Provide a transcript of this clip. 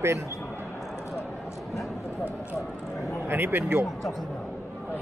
เป็น อันนี้เป็นหยก